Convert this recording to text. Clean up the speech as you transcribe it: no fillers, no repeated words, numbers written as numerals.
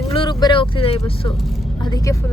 ಬೆಂಗಳೂರಿಗೆ ಬೇರೆ ಹೋಗ್ತಿದೆ ಈ ಬಸ್ಸು, ಅದಕ್ಕೆ ಫುಲ್.